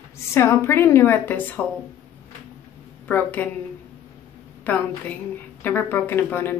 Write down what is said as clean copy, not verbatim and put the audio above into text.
So I'm pretty new at this whole broken bone thing. Never broken a bone in